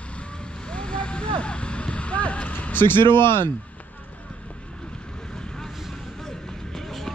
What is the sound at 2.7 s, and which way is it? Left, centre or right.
Speech, left.